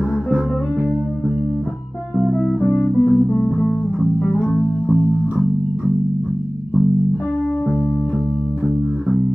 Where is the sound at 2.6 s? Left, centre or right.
Centre.